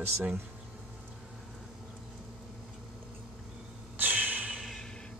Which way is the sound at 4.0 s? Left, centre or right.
Right.